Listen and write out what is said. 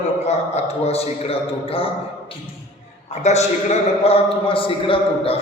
नफा अथवा शेकडा तोटा किती? आता शेकडा नफा किंवा शेकडा तोटा.